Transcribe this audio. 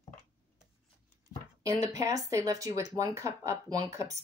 In the past, they left you with one cup up, one cup